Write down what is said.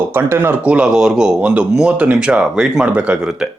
Container cool ಆಗೋವರೆಗೂ ಒಂದು 30 ನಿಮಿಷ ವೆಯ್ಟ್ ಮಾಡಬೇಕಾಗಿರುತ್ತೆ.